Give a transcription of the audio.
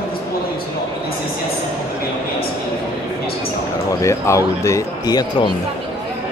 Här har vi Audi e-tron.